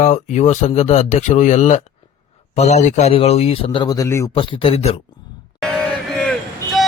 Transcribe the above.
ಯುವ ಸಂಘದ ಅಧ್ಯಕ್ಷರು, ಎಲ್ಲ ಪದಾಧಿಕಾರಿಗಳು ಈ ಸಂದರ್ಭದಲ್ಲಿ ಉಪಸ್ಥಿತರಿದ್ದರು.